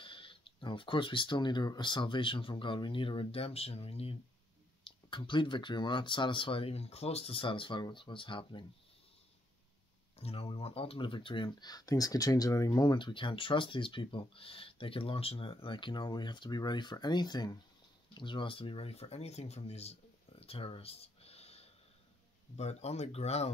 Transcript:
Now, of course, we still need a salvation from God. We need a redemption. We need complete victory. We're not satisfied, even close to satisfied with what's happening. You know, we want ultimate victory, and things could change at any moment. We can't trust these people. They could launch in a, like, you know, we have to be ready for anything. Israel has to be ready for anything from these terrorists. But on the ground,